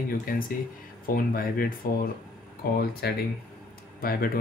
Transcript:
You can see phone vibrate for call setting, vibrate.